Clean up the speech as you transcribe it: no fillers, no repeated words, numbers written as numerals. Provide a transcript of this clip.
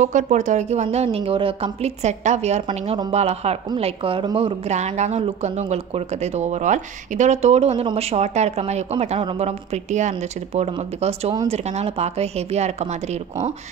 Choker பொறுத்த வரைக்கும் வந்து நீங்கள் ஒரு கம்ப்ளீட் செட்டாக வியர் பண்ணிங்கன்னா ரொம்ப அழகாக இருக்கும். லைக் ரொம்ப ஒரு கிராண்டான லுக் வந்து உங்களுக்கு கொடுக்குது இது ஓவரால். இதோட தோடு வந்து ரொம்ப ஷார்ட்டாக இருக்கிற மாதிரி இருக்கும். பட் ஆனால் ரொம்ப ரொம்ப ப்ரிட்டியாக இருந்துச்சு இது போடும்போது. Because stones இருக்கனால பார்க்கவே ஹெவியாக இருக்க மாதிரி இருக்கும்.